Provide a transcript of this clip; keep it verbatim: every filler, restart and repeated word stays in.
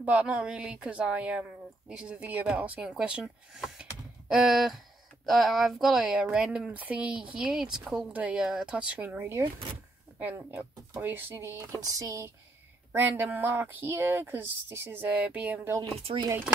But not really, because I um this is a video about asking a question. Uh, I, I've got a, a random thingy here. It's called a uh, touchscreen radio, and obviously you can see random mark here because this is a B M W three eighty.